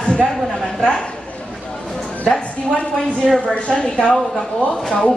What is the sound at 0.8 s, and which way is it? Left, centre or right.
Speech, left.